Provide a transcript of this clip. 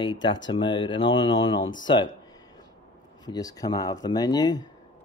Data mode, and on and on and on. So if we just come out of the menu,